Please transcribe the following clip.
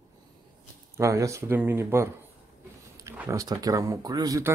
A, ia să vedem minibar. Asta chiar am o curiozitate.